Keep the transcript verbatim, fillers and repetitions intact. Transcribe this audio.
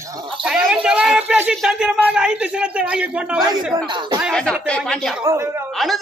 கயவஞ்சமாக பேசி தந்திரமாக ஐந்து சிரத்தை வாங்கி கொண்டான். மாயாசிரத்தை வாங்கி கொண்டான். அனு.